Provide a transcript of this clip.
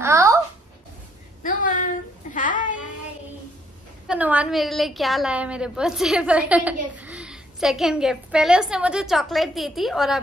आओ नुमान, हाय। नुमान मेरे लिए क्या लाया मेरे बर्थडे पर? Second gift. पहले उसने मुझे चॉकलेट दी थी और अब।